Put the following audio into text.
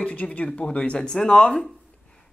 Dividido por 2 é 19.